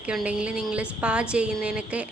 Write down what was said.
ഉണ്ടെങ്കിൽ നിങ്ങൾ സ്പാ ചെയ്യുന്നതിനൊക്കെ.